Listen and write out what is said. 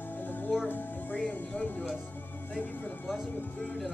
in the war and bringing them home to us. Thank you for the blessing of food and